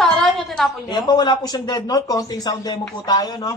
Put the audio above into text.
Tara, nyo tinapon nyo. Ayan po, wala po siyang dead note. Konting sound demo po tayo, no?